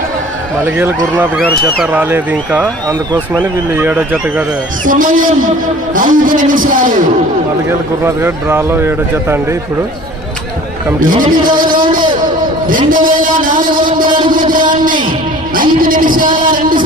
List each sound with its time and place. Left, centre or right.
1.1 s speech: centre
3.7 s speech: centre
4.9 s a man's voice: right
8.0 s speech: centre
11.0 s a man's voice: right
16.4 s a sound: right